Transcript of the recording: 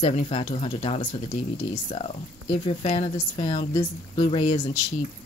$75 to $100 for the DVD. So if you're a fan of this film, this Blu-ray isn't cheap.